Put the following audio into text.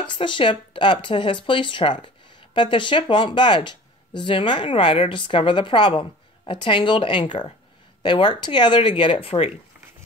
Hooks the ship up to his police truck, but the ship won't budge. Zuma and Ryder discover the problem, a tangled anchor. They work together to get it free.